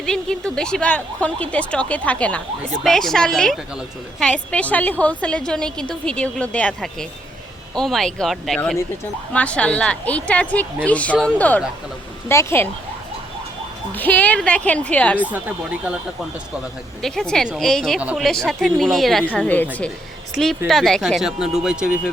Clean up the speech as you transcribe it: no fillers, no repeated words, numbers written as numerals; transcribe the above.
দিন কিন্তু বেশিক্ষণ কিন্তু স্টকে থাকে না। স্পেশালি, হ্যাঁ, স্পেশালি হোলসেলের জন্যই কিন্তু ভিডিওগুলো দেয়া থাকে। ও মাই গড, দেখেন মাশাআল্লাহ, এইটা যে কি সুন্দর। দেখেন ঘের, দেখেন ভিউয়ার্স, সাথে বডি কালারটা কন্ট্রাস্ট করা থাকবে। দেখেছেন এই যে ফুলের সাথে মিলিয়ে রাখা হয়েছে। স্লিপটা দেখেন আপনার দুবাই চেরি।